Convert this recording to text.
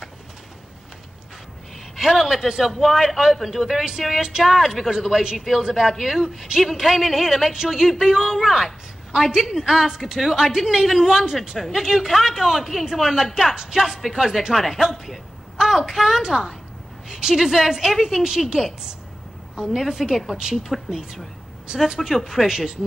Helen left herself wide open to a very serious charge because of the way she feels about you. She even came in here to make sure you'd be all right. I didn't ask her to. I didn't even want her to. Look, you can't go on kicking someone in the guts just because they're trying to help you. Oh, can't I? She deserves everything she gets. I'll never forget what she put me through. So that's what your precious